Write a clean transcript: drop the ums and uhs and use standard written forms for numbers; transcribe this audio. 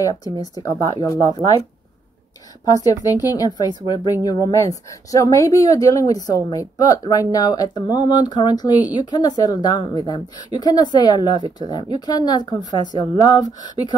Optimistic about your love life. Positive thinking and faith will bring you romance. So maybe you're dealing with a soulmate, but right now, at the moment, currently, you cannot settle down with them. You cannot say I love you to them. You cannot confess your love because